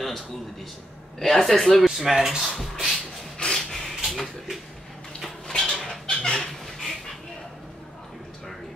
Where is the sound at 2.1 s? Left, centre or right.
Right.